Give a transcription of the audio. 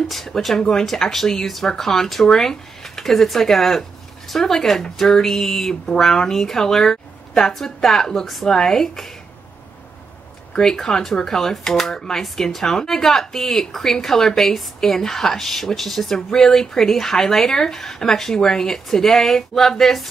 Which I'm going to actually use for contouring because it's like a sort of like a dirty brownie color. That's what that looks like. Great contour color for my skin tone. I got the cream color base in Hush, which is just a really pretty highlighter. I'm actually wearing it today. Love this.